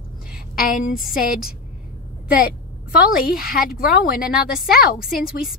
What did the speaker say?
And said that Folly had grown another cell since we